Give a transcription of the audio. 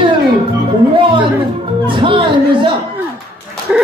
2, 1, time is up.